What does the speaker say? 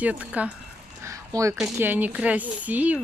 Детка. Ой, какие они красивые.